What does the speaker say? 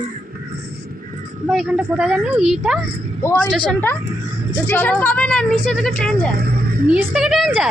বা এখানটা কোথায় জানি ইটা স্টেশনটা? স্টেশন পাবে না, নিচে থেকে ট্রেন যায়। নিচ থেকে ট্রেন যায়।